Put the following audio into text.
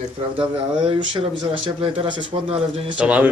Prawda? Ale już się robi coraz cieplej, teraz jest chłodno, ale w dzień jest cieplej. To mamy.